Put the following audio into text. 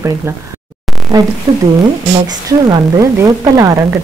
பண்ணிக்கலாம். அடுத்தது நெக்ஸ்ட்டு வந்து வேப்பலை.